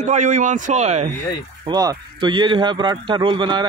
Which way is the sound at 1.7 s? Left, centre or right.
Centre.